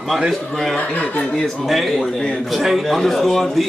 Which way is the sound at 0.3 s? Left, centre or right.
Centre.